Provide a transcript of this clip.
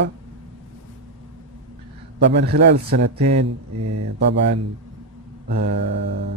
طبعا خلال السنتين طبعا.